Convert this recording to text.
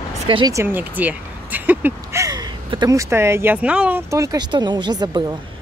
Скажите мне, где? Потому что я знала только что, но уже забыла.